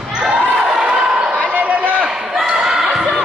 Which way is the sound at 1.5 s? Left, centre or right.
Right.